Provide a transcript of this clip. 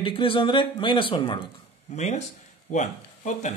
Decrease ಅಂದರೆ -1 ಮಾಡಬೇಕು, -1, ಹೌದ್ ತಾನೆ?